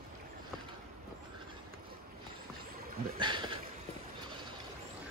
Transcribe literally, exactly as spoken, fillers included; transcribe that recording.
あれ。